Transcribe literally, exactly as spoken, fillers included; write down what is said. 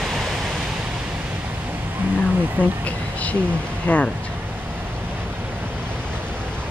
Now we think she had it.